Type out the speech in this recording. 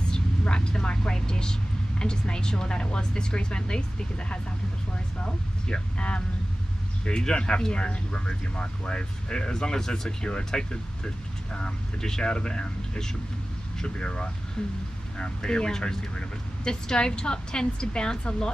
Wrapped the microwave dish and just made sure that the screws weren't loose, because it has happened before as well. Yeah. Yeah, you don't have to remove your microwave. As long as it's secure, take the dish out of it and it should be alright. But yeah, we chose to get rid of it. The stovetop tends to bounce a lot.